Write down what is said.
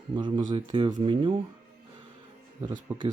Можемо зайти в меню. Зараз поки.